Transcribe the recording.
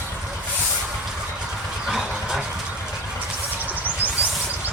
હા.